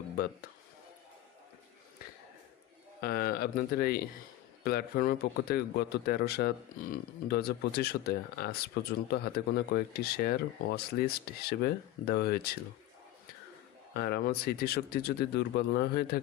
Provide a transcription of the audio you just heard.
মোবারকবাদ। আপনাদের এই প্ল্যাটফর্মের পক্ষ থেকে গত 13/7/2025 হতে আজ পর্যন্ত হাতে গোনা কয়েকটি share watch list হিসেবে দেওয়া হয়েছিল। আর আমার স্মৃতিশক্তি যদি দুর্বল না হয়ে থাকে।